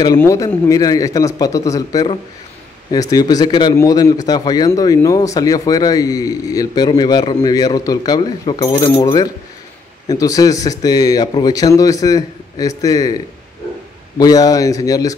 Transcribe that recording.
Era el módem, mira, ahí están las patotas del perro. Yo pensé que era el módem el que estaba fallando y no, salí afuera y el perro me había roto el cable, lo acabó de morder. Entonces, aprovechando voy a enseñarles.